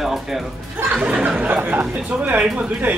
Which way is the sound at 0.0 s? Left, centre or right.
Centre.